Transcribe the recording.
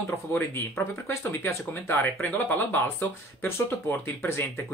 A favore di. Proprio per questo mi piace commentare, prendo la palla al balzo per sottoporti il presente.